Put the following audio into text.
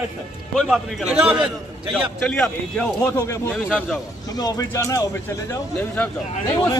कोई बात नहीं करेंगे, चलिए आप, बहुत हो गया, बहुत हो गया। तुम्हें ऑफिस जाना है, ऑफिस चले जाओ। नहीं साहब जाओ।